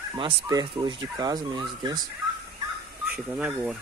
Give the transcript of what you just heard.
Mais perto hoje de casa, minha residência. Tô chegando agora.